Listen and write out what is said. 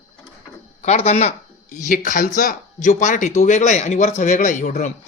काढताना हे खालचा जो पार्ट आहे तो वेगळा आहे आणि वरचा वेगळा आहे ह्यो ड्रम.